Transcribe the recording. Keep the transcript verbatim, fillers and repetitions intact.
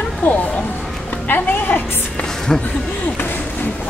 Simple. M A X.